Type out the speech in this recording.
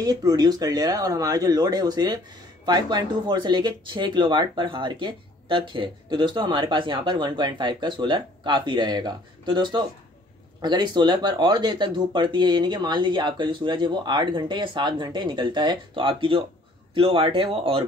ये प्रोड्यूस कर ले रहा है और हमारा जो लोड है वो सिर्फ 5.24 से लेके 6 किलोवाट पर हार के तक है। तो दोस्तों हमारे पास यहाँ पर 1.5 का सोलर काफ़ी रहेगा। तो दोस्तों अगर इस सोलर पर और देर तक धूप पड़ती है, यानी कि मान लीजिए आपका जो सूरज है वो 8 घंटे या 7 घंटे निकलता है, तो आपकी जो किलोवाट है वो और।